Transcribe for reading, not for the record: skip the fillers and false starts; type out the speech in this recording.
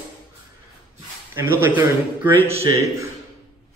And they look like they're in great shape.